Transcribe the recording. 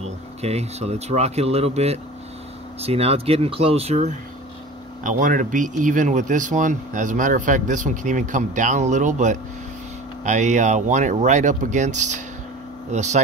Okay, so let's rock it a little bit. See, now it's getting closer. I want it to be even with this one. As a matter of fact, this one can even come down a little, but I want it right up against the side.